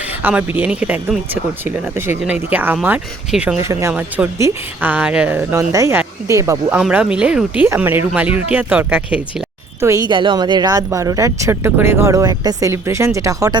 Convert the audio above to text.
আমার বিরিয়ানি খেতে একদম ইচ্ছে করছিল না, তো সেই জন্য এদিকে আমার, সেই সঙ্গে সঙ্গে আমার ছোটদি আর নন্দাই আর দেববাবু আমরা মিলে রুটি, মানে রুমালি রুটি আর তরকা খেয়েছিলাম। তো এই গেল আমাদের রাত 12টার ছোট্ট করে ঘরোয়া একটা সেলিব্রেশন, যেটা হঠাৎ।